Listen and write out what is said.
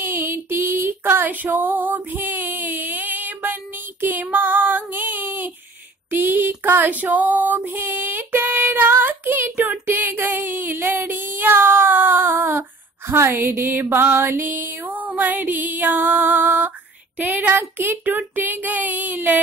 टीका शोभे, बन्नी के मांगे टीका शोभे, तेरा की टूट गई लड़िया, हाय रे बाली उमरिया, तेरा की टूट गई।